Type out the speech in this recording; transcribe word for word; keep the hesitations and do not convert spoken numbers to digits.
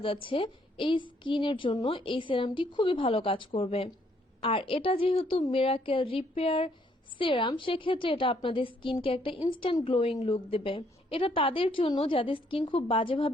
যাচ্ছে এই স্কিনের জন্য এই সেরামটি খুবই ভালো কাজ করবে। আর এটা যেহেতু মিরাকেল রিপেয়ার সেরাম, সেক্ষেত্রে এটা আপনাদের স্কিনকে একটা instant glowing look দেবে। এটা তাদের জন্য যাদের স্কিন খুব বাজেভাবে।